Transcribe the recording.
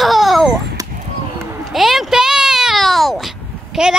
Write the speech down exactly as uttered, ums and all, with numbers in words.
Oh! And fell! Okay,